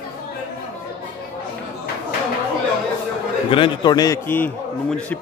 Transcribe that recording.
Grande torneio aqui no município.